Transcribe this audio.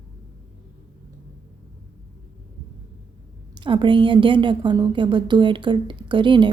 આપણે અહીંયા ધ્યાન રાખવાનું કે બધું એડ કરીને.